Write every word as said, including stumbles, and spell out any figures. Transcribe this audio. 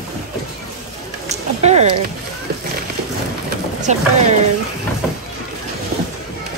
A bird. It's a bird.